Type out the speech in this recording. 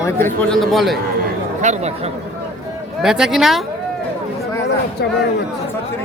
35 পর্যন্ত বলে। বেচা কিনা?